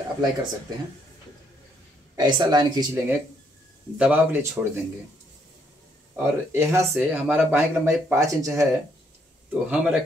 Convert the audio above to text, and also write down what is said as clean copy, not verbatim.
Apply कर सकते हैं। ऐसा लाइन खींच लेंगे, दबाव के लिए छोड़ देंगे। और यहाँ से हमारा बाएं की लंबाई 5 इंच है तो हम।